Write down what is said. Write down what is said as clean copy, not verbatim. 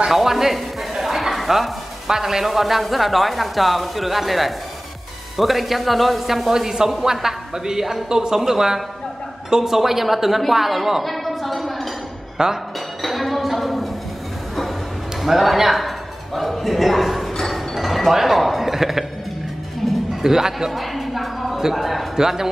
Cáu ăn đi. Đó, ba thằng này nó còn đang rất là đói, đang chờ còn chưa được ăn đây này. Thôi cái đánh chén ra thôi, xem có gì sống cũng ăn tạm, bởi vì ăn tôm sống được mà. Tôm sống anh em đã từng ăn qua rồi đúng không? Ăn tôm sống mà. Hả? Ăn tôm sống. Mời các bạn nha. Đói lắm rồi. Thử ăn, thử ăn xem.